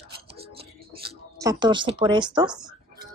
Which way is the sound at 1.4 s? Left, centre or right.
Centre.